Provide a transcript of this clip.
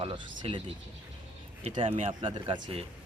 ভালো ছেলে দেখে। এটা আমি আপনাদের কাছে।